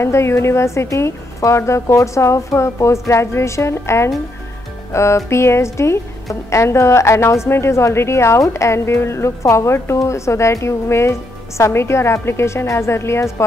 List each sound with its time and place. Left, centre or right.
0.0 s a woman's voice: left